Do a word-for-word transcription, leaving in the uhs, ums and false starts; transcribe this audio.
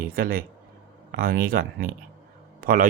ก็เลย เอาอย่างนี้ก่อนนี่ พอเรา